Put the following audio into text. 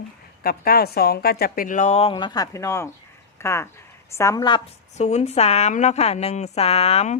กับ 92 ก็จะเป็นรองนะคะพี่น้องค่ะสำหรับ 03เนาะค่ะ13